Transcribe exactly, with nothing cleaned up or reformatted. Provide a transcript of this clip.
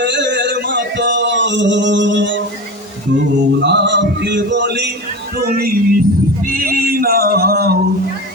মতো। গোলাপকে বলি তুমি মিষ্টি নাও।